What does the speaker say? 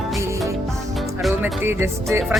റൂമെത്തി just.